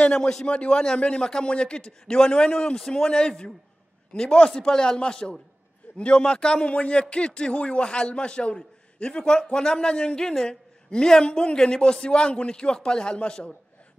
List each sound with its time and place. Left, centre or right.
0.0 s a man's voice: centre